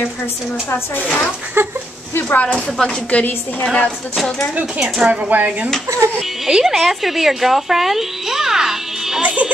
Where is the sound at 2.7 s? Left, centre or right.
Centre.